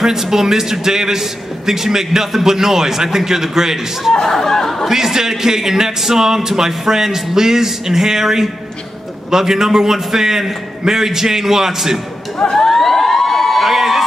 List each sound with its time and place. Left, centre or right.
0.0 s a man's voice: centre
4.2 s speech: centre
4.8 s a man's voice: centre
12.4 s speech: centre
12.7 s a sound: centre
13.6 s a sound: centre